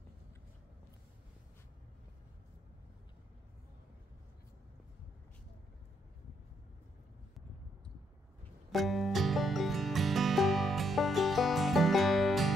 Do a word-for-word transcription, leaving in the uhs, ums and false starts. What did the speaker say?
(no speech)